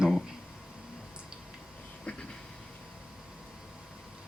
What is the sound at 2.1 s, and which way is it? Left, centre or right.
Vehicle, left.